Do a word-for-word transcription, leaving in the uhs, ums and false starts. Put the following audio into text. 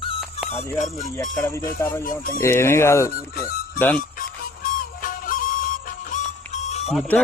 అది గారు మీరు ఎక్కడ ఇదవుతారో ఏమో. ఏమీ కాదు. ఊరికే. డన్.